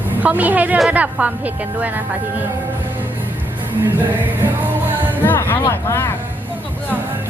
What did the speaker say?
เขามีให้เลือกระดับความเผ็ดกันด้วยนะคะที่นี่ น่าอร่อยมาก กุ้งกระเบื้อง